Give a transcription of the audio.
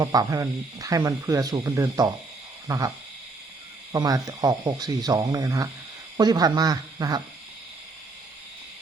มาปรับให้มันเพื่อสูตรมันเดินต่อนะครับ ก็มาออก642เนี่ยนะฮะงวดที่ผ่านมานะครับ